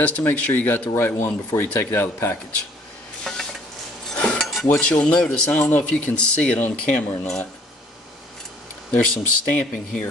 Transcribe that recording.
Just to make sure you got the right one before you take it out of the package. What you'll notice, I don't know if you can see it on camera or not, there's some stamping here.